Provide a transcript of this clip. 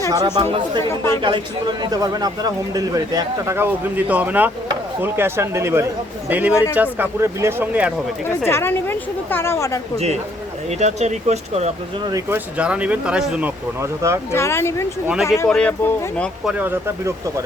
সারা বাংলাদেশ থেকে কিন্তু এই কালেকশনগুলো নিতে পারবেন আপনারা হোম ডেলিভারিতে। একটা টাকাও অগ্রিম দিতে হবে না, full cash on delivery. Delivery charge কাপড়ের বিলের সঙ্গে অ্যাড হবে, ঠিক আছে? যারা নেবেন শুধু তারা অর্ডার করবেন। জি, এটা হচ্ছে রিকোয়েস্ট করে আপনার জন্য রিকোয়েস্ট, যারা নেবেন তারাই শুধু নক করুন, অযথা যারা নেবেন শুধু অনেকে করে আপু নক করে, অযথা বিরক্ত করে।